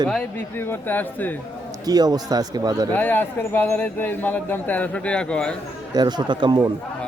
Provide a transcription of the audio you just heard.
ভাই বিক্রি করতে আসছে। কি অবস্থা আজকে বাজারে? ভাই আজকের বাজারে তো এই মালের দাম 1300 টাকা কয়। 1300 টাকা মন।